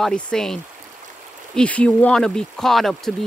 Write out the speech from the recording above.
God is saying, if you want to be caught up to be